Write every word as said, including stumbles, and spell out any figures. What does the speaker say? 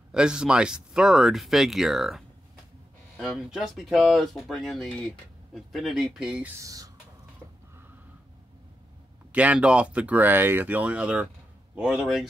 This is my third figure. Um, just because we'll bring in the Infinity piece, Gandalf the Grey, the only other Lord of the Rings.